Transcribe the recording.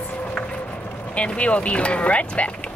And we will be right back.